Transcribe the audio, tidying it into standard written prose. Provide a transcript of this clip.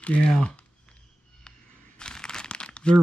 Yeah. They're